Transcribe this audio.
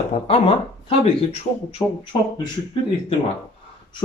Yapar. Ama tabii ki çok çok çok düşük bir ihtimal. Şu